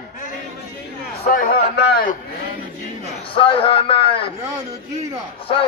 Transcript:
Say her name. Say her name. Say